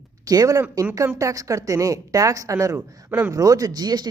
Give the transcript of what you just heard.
కేవలం income tax కడితేనే tax అనరు. మనం రోజు GST.